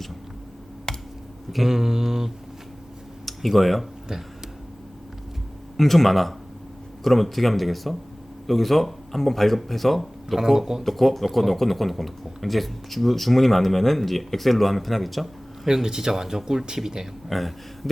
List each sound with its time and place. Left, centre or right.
0.9 s a sound: centre
1.5 s speech: centre
3.2 s speech: centre
5.7 s speech: centre
10.8 s speech: centre
15.6 s speech: centre
17.2 s speech: centre